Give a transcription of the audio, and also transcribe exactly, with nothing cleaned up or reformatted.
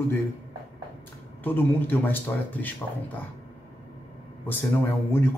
Dele. Todo mundo tem uma história triste para contar. Você não é o único.